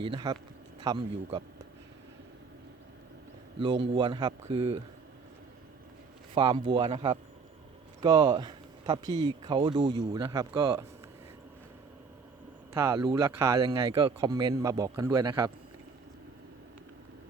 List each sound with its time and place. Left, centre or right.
0.0 s speech: centre
3.6 s speech: centre
6.3 s speech: centre
12.7 s speech: centre